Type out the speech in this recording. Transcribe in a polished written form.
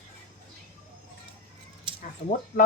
สมมติเรา